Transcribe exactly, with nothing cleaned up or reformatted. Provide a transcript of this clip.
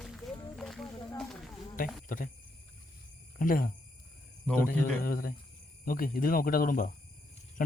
തൊട്ടെ തൊട്ടെ കണ്ടോ? തൊട്ടെ, തൊട്ടെ, തൊട്ടെ. നോക്ക്, ഇതിൽ നോക്കിട്ടാ തൊടുമ്പോ.